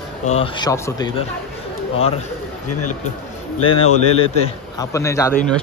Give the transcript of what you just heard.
Shops होते इधर और जिन्हें लेने वो ले लेते, अपन ने ज़्यादा इन्वेस्ट।